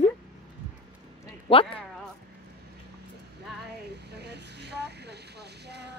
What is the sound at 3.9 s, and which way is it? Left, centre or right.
Vehicle, right.